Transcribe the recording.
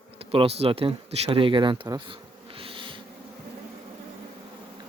Burası zaten dışarıya gelen taraf.